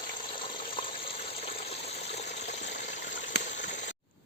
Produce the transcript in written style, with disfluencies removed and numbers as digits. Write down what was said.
(no speech)